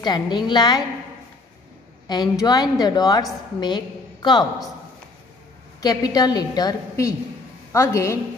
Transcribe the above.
Standing line and join the dots, make curves. Capital letter P. Again.